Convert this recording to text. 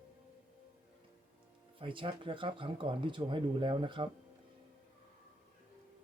ไฟแช็กนะครับครั้งก่อนที่โชว์ให้ดูแล้วนะครับ